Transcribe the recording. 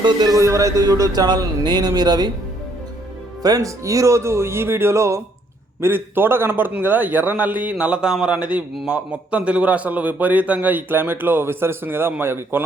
Telugu యువరైతు YouTube channel. నేను మీ Ravi. Friends, ఈరోజు ఈ వీడియోలో మీరు తోట కనపడుతుంది కదా, ఎర్రనల్లి నల్ల తామర అనేది మొత్తం తెలుగు రాష్ట్రాల్లో విపరీతంగా ఈ క్లైమేట్లో విస్తరిస్తుంది కదా.